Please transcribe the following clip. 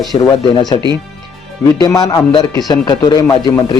आशीर्वाद देण्यासाठी विद्यमान आमदार किसन कथोरे, माजी मंत्री.